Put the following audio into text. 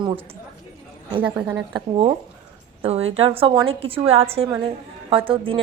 মূর্তি। এই দেখো এখানে একটা কুয়ো। তো এটার সব অনেক কিছু আছে, মানে হয়তো দিনের।